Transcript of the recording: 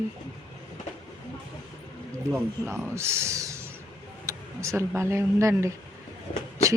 Blouse. Blouse అసలు భలే ఉందండి.